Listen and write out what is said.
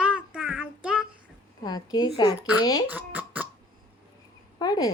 കാക്കേ കാക്കേ പാട്.